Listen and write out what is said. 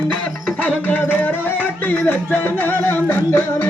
அவங்க தேரோட்டி வச்சாங்களாம் தங்கமே.